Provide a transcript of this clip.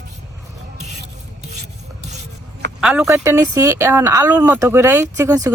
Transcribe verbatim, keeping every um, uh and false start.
আলু কাটতে নিছি, এখন আলুর মতো করে চিকন চিকন।